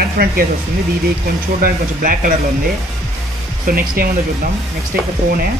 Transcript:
Transparent case వస్తుంది. ఇది కొంచెం చూడడానికి కొంచెం బ్లాక్ కలర్లో ఉంది. సో నెక్స్ట్ ఏముందో చూద్దాం. నెక్స్ట్ అయితే ఫోనే.